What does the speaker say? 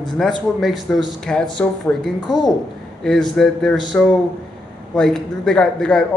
And that's what makes those cats so freaking cool, is that they're so, like, they got.